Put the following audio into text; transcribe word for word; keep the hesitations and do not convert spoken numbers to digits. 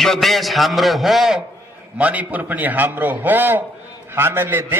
यो देश हाम्रो हो, मणिपुर पनि हाम्रो हो। हामीहरूले।